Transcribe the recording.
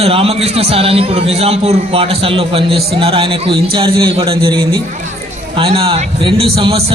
Ramakrishna sir అని ఇప్పుడు నిజాంపూర్ పాఠశాలలో పనిచేస్తున్నారు. ఆయనకు ఇన్ఛార్జిగా ఇవ్వడం జరిగింది. ఆయన 2 సంవత్సరాలు.